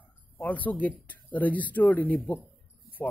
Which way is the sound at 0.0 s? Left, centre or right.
Left.